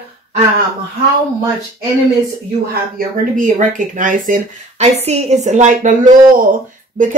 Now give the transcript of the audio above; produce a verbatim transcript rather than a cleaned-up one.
Um, how much enemies you have, you're going to be recognizing. I see it's like the law, because